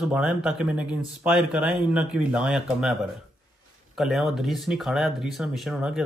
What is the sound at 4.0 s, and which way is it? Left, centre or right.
A man's voice, centre.